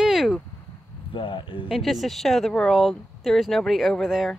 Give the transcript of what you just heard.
That is And just to show the world, there is nobody over there.